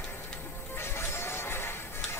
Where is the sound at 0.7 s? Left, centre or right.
Left.